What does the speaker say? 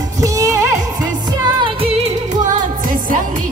天在下雨，我在想你。